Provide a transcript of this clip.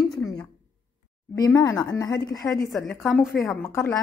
بمعنى أن هذيك الحادثة اللي قاموا فيها بمقر.